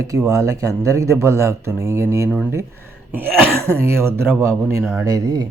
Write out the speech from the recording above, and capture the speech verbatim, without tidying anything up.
వాళ్ళకి అందరికీ దెబ్బలు తాకుతున్నాయి. ఇక నేనుండి ఇక వద్దురా బాబు నేను ఆడేది.